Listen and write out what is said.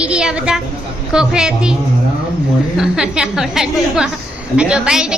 ગયા બધા ખોખરેથી. આ જો ભાઈ.